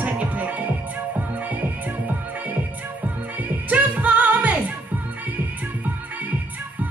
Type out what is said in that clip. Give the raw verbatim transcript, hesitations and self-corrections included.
Take your pick. Two for me.